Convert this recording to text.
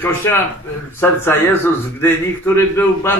Kościoła Serca Jezus w Gdyni, który był bardzo